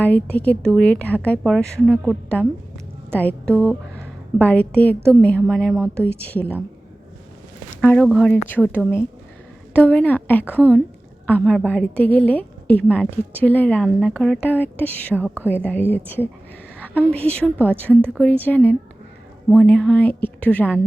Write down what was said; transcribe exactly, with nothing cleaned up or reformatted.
বাড়ি থেকে দূরে ঢাকায় পড়াশোনা করতাম, তাই তো বাড়িতে একদম মেহমানের মতোই ছিলাম, আরও ঘরের ছোটো মেয়ে। তবে না, এখন আমার বাড়িতে গেলে এই মাটির চুলায় রান্না করাটাও একটা শখ হয়ে দাঁড়িয়েছে। আমি ভীষণ পছন্দ করি জানেন, মনে হয় একটু রান্না।